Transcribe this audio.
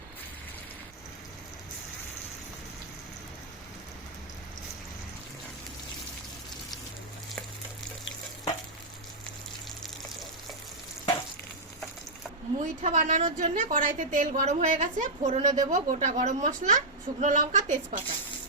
মুইঠা বানানোর জন্য কড়াইতে তেল গরম হয়ে গেছে, ফোড়নে দেবো গোটা গরম মশলা, শুকনো লঙ্কা, তেজপাতা।